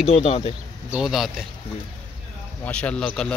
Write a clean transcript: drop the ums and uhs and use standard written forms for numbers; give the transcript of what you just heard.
दो दांत है। दो दांत है जी। माशाल्लाह कलर।